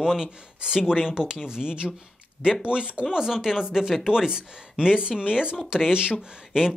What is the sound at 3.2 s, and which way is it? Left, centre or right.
Speech, centre.